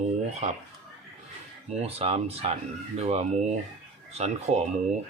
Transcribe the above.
หมูครับ หมูสามสันหรือว่าหมูสันคอหมู